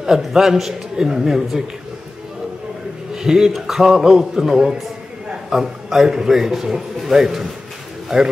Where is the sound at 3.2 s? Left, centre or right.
Centre.